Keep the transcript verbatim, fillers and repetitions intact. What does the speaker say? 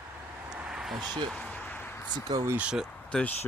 А ще цікавіше те, що